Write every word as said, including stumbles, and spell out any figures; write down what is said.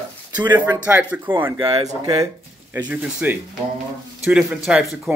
Two different types of corn, guys, okay? As you can see. Two different types of corn.